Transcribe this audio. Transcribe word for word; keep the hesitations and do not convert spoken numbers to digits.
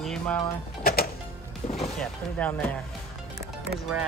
You, Milo? Yeah, put it down there. Here's Rat.